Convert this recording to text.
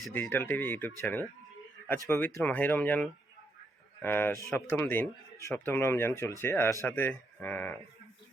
Digital TV YouTube channel. আজ পবিত্র মাহে রমজান সপ্তম দিন, সপ্তম রমজান চলছে। আর সাথে।